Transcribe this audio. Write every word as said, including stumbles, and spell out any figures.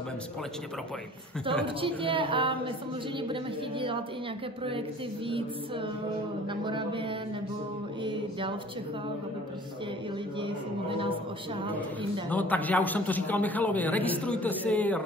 Společně propojit. To určitě a my samozřejmě budeme chtít dělat i nějaké projekty víc na Moravě nebo i dál v Čechách, aby prostě i lidi si mohli nás ošahat jinde. No takže já už jsem to říkal Michalovi, registrujte si.